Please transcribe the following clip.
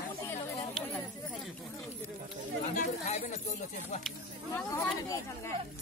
ଖାଇବେ ନା, ଚଉଲ ଅଛି ବୁଆ।